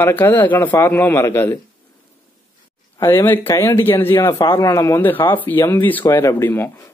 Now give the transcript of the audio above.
மறக்காது, அதுக்கான ஃபார்முலாவும் மறக்காது. அதே மாதிரி கைனடிக் எனர்ஜிக்கான ஃபார்முலா நம்ம வந்து half MV square அப்படிமோ.